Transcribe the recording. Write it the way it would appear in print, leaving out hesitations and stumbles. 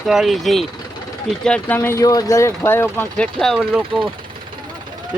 વાળી છે. કીચડ તમે જુઓ દરેક ભાઈઓ, પણ કેટલા લોકો.